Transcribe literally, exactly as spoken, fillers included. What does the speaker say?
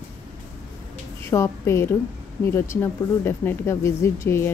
Shop పేరు. మీరు వచ్చినప్పుడు డెఫినెట్గా విజిట్ చేయండి.